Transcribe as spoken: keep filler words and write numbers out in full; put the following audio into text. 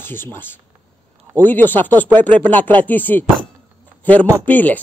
Μας. Ο ίδιος αυτός που έπρεπε να κρατήσει Θερμοπύλες.